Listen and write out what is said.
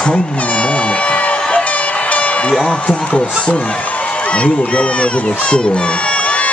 Tony Mack, the off-tackle sink, and he will go in there for the score.